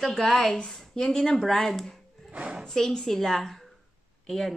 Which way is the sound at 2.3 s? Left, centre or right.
Right.